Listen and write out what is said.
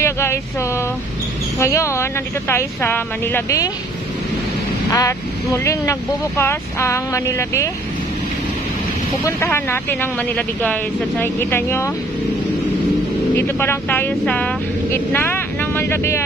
Yeah guys, so ngayon nandito tayo sa Manila Bay at muling nagbubukas ang Manila Bay. Pupuntahan natin ang Manila Bay guys. At nakikita nyo, dito pa lang tayo sa gitna ng Manila Bay.